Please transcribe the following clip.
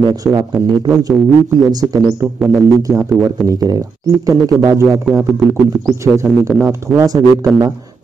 Make sure आपका network जो VPN से कनेक्ट हो, वरना लिंक यहाँ पे वर्क नहीं करेगा। क्लिक करने के बाद जो आपको यहाँ पे बिल्कुल भी कुछ छेड़छाड़ नहीं करना, आप थोड़ा सा वेट करना।